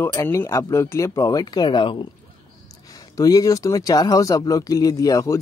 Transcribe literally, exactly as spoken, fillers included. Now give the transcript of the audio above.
Ending आप लोगों के लिए प्रोवाइड कर रहा हूँ। तो ये दोस्तों मैं चार हाउस आप लोग के लिए दिया हूँ।